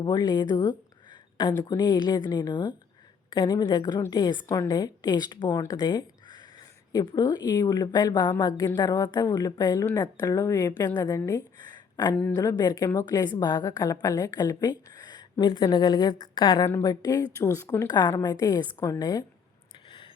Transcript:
లేదు, అందుకని వేయలేదు నేను. కానీ మీ దగ్గర ఉంటే వేసుకోండి, టేస్ట్ బాగుంటుంది. ఇప్పుడు ఈ ఉల్లిపాయలు బాగా మగ్గిన తర్వాత ఉల్లిపాయలు నెత్తళ్ళు వేపాం కదండి, అందులో బీరకాయ ముక్కలు వేసి బాగా కలపాలి. కలిపి మీరు తినగలిగే కారాన్ని బట్టి చూసుకుని కారం అయితే వేసుకోండి.